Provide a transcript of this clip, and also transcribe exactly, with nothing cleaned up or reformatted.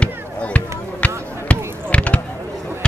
I would.